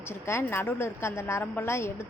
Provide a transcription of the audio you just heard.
வச்சுருக்கேன். நடுவில் இருக்க அந்த நரம்பெல்லாம் எடுத்து.